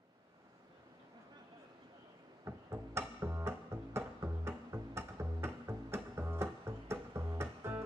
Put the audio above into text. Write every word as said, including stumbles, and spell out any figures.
(no speech)